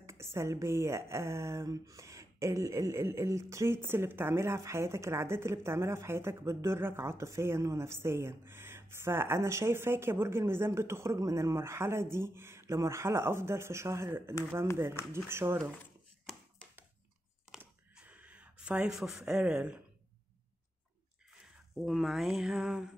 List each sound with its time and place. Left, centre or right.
0.0 s speech: right
17.9 s a sound: right
21.7 s speech: centre